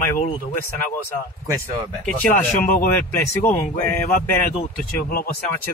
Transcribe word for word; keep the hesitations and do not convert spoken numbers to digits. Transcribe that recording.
Mai voluto, questa è una cosa Questo, vabbè, che ci lascia un poco perplessi. Comunque va bene tutto, ce lo possiamo accettare.